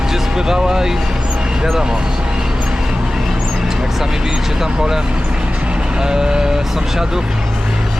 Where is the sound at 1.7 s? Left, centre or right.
Centre.